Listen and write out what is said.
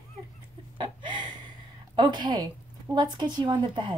Okay, let's get you on the bed.